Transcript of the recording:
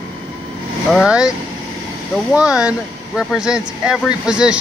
All right? The 1 represents every position.